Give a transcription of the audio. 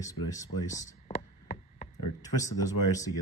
But I spliced or twisted those wires together.